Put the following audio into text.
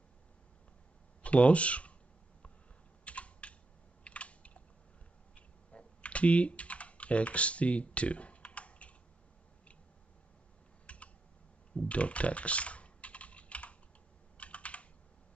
Plus txt2 dot text.